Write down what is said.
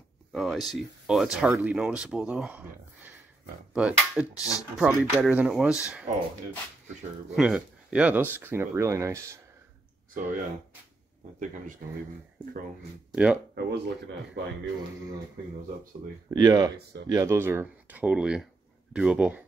Oh, I see. Oh, it's hardly noticeable though. Yeah. No. But it's probably better than it was. Oh, it for sure it was. Yeah, those clean up really nice. So yeah, I think I'm just gonna leave them chrome. And I was looking at buying new ones and then I clean those up so they nice, so. Yeah, those are totally doable.